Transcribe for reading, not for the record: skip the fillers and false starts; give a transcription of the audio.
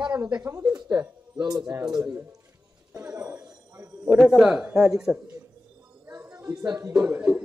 দেখামো জিনিসটা। ওটা হ্যাঁ জিক্সার। জিক্সার কি করবেন?